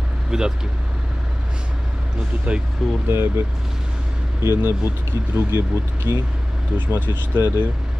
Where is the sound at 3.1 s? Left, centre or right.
Right.